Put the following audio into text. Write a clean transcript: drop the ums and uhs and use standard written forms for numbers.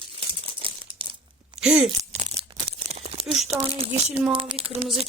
He. 3 tane yeşil, mavi, kırmızı.